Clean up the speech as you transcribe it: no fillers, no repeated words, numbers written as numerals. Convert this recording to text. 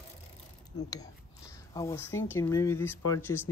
Okay, I was thinking maybe this part just